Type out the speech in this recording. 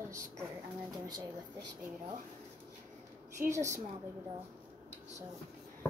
Skirt I'm going to demonstrate with this baby doll. She's a small baby doll, so.